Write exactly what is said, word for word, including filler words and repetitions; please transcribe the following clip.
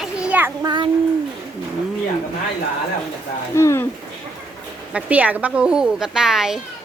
ที่อยากมัน อยากกับน้าอีหลาแล้วมันจะตาย อืม บักเตี้ยกับบักฮู้ก็ตาย